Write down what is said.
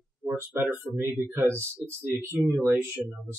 works better for me because it's the accumulation of a